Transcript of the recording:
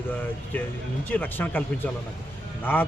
నుంచి రక్షణ కల్పించాలి. నాకు.